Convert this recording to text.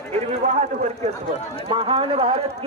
निर्विवाद वर्चस्व. महान भारत.